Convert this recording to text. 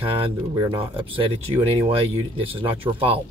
Kind. We're not upset at you in any way. This is not your fault.